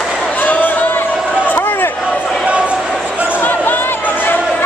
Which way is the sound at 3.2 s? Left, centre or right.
Left.